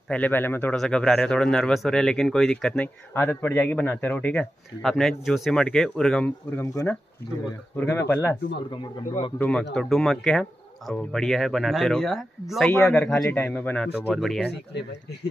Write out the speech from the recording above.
पहले पहले मैं थोड़ा सा घबरा रहा, थोड़ा नर्वस हो रहे, लेकिन कोई दिक्कत नहीं, आदत पड़ जाएगी, बनाते रहो, ठीक है। अपने जोशीमठ के उर्गम, उर्गम को ना, उर्गम है पल्ला, डुमक, तो डुमक के है, तो बढ़िया है, बनाते रहो, सही है। अगर खाली टाइम में बनाते हो बहुत बढ़िया है।